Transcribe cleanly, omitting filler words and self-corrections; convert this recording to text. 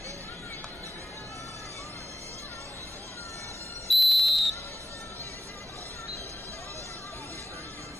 We just started doing.